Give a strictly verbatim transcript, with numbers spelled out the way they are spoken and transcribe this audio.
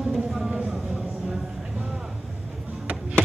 皆様にお知らせいたします。